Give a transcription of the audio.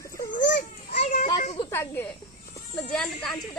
কুকুর থাকবে জ্যান্ত টানছে।